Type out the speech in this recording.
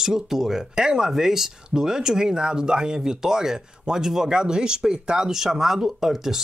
Estrutura. Era uma vez, durante o reinado da Rainha Vitória, um advogado respeitado chamado Utterson.